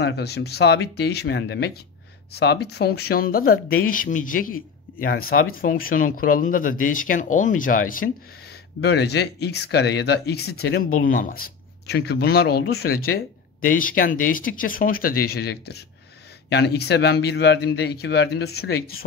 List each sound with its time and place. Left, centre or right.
0.0 s speech: left